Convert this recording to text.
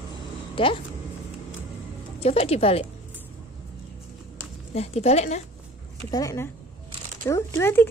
Udah? Coba dibalik. Nah, dibalik nah. Dibalik nah. Tuh, 2, 3.